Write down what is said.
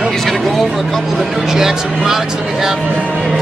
He's going to go over a couple of the new Jackson products that we have.